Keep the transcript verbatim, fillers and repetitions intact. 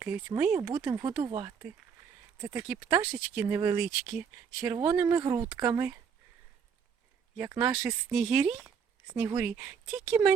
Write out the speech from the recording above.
Ми їх будемо годувати. Це такі пташечки невеличкі, з червоними грудками, як наші снігирі, снігурі, тільки менші.